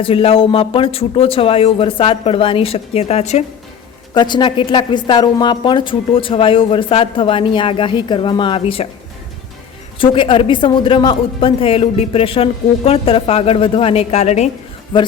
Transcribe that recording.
જિલ્લાઓમાં પણ છૂટો છવાયો વરસાદ પડવાની શક્યતા છે. કચ્છના કેટલાક વિસ્તારોમાં પણ છૂટો છવાયો વરસાદ થવાની આગાહી કરવામાં આવી છે. જોકે અરબી સમુદ્રમાં ઉત્પન્ન થયેલું ડિપ્રેશન કોંકણ તરફ આગળ વધવાને કારણે.